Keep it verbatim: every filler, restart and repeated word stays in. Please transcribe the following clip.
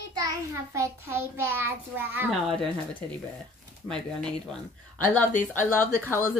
You don't have a teddy bear as well. No, I don't have a teddy bear. Maybe I need one. I love these. I love the colours.